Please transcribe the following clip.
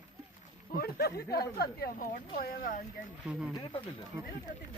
സത്യം, ഫോൺ പോയാ വാങ്ങിക്കാൻ. ഇത് കിട്ടത്തില്ല. ഇത് കിട്ടത്തില്ല.